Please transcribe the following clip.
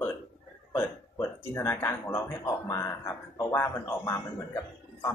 ปิดจินตนาการของเราให้ออกมาครับ เพราะว่ามันออกมามันเหมือนกับความ